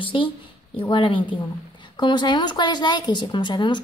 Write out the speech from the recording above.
Y igual a 21. Como sabemos cuál es la x y como sabemos